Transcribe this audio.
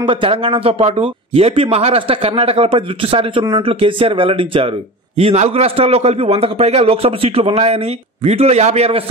తెలంగాణతో పాటు ఏపీ, మహారాష్ట్ర, కర్ణాటకలపై దృష్టి సారించనున్నట్లు కేసీఆర్ వెల్లడించారు. ఈ 4 రాష్ట్రాల్లో కలిపి 100కు పైగా లోక్సభ సీట్లు ఉన్నాయని, వీటిలో 50-60